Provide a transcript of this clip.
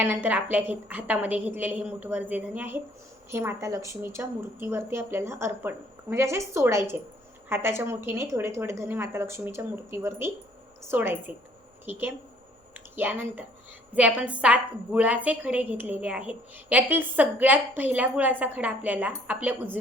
त्यानंतर आपल्या हातामध्ये घेतलेले हे मुठभर जे धने आहेत हे माता लक्ष्मीच्या मूर्तीवरती आपल्याला अर्पण म्हणजे असे सोडायचे. हाताच्या मुठीने थोडे थोडे धने माता लक्ष्मीच्या मूर्तीवरती सोडायचे. ठीक आहे. यानंतर जे आपण 7 गुळाचे खडे घेतलेले आहेत यातील सगळ्यात पहिला गुळाचा खडा आपल्याला आपल्या उजव्या